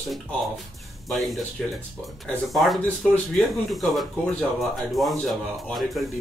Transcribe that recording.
Off by industrial expert. As a part of this course, we are going to cover Core Java, Advanced Java, Oracle